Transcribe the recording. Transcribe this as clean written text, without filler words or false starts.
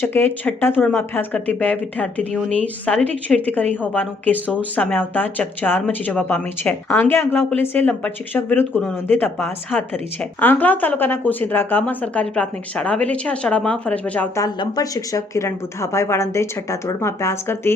શિક્ષકે છઠ્ઠા ધોરણમાં અભ્યાસ કરતી બે વિદ્યાર્થીનીઓની શારીરિક છેડતી કરી હોવાનો કિસ્સો સામે આવતા ચકચાર મચી જવા પામી છે. આ અંગે આંકલાવ પોલીસે લંપટ શિક્ષક વિરુદ્ધ ગુનો નોંધી તપાસ હાથ ધરી છે. આંકલાવ તાલુકાના કોસિંદ્રા ગામમાં સરકારી પ્રાથમિક શાળા આવેલી છે. આ શાળામાં ફરજ બજાવતા લંપટ શિક્ષક કિરણ બુધાભાઈ વાળંદે છઠ્ઠા ધોરણમાં અભ્યાસ કરતી